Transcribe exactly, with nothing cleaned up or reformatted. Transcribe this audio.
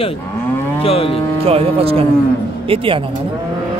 Ikki oylik. Ikki oylik qochgan. Eti anaqani.